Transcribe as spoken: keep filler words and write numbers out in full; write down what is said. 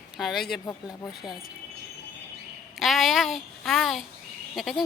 আর এই যে ভোকলা বসে আছে, আয় আয় আয়, দেখেছেন?